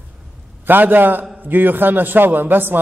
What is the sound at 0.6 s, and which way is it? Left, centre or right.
A man's voice, right.